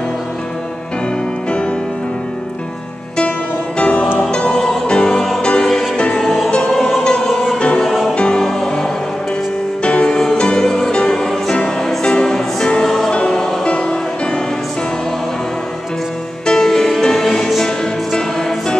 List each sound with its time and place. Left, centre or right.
3.2 s music: left
5.1 s music: centre
5.4 s music: centre
6.2 s music: centre
7.5 s music: left
7.8 s music: centre
8.1 s music: centre
9.8 s music: left; by 13.1 s centre
13.1 s music: centre
16.4 s music: centre